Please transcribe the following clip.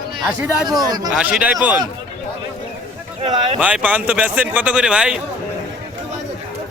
80 ডাইপন। 80 ডাইপন। ভাই পান তো বেচছেন কত করে ভাই?